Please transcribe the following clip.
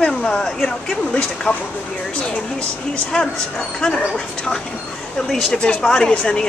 Him, give him at least a couple good years. I mean, he's had kind of a rough time, at least if his body is any